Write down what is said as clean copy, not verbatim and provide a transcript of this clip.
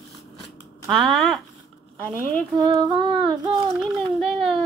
อันนี้คือว่าก็นิดนึงได้เล